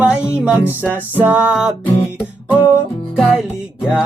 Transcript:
May magsasabi, o kay ligaya.